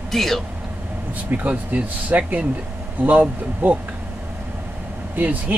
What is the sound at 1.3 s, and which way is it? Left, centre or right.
Speech, right.